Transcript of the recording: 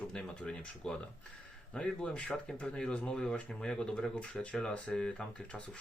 Próbnej matury nie przykłada. No i byłem świadkiem pewnej rozmowy właśnie mojego dobrego przyjaciela z tamtych czasów.